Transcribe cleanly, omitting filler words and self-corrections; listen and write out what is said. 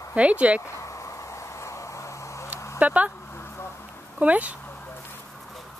Hey Jack. Peppa, kom eens.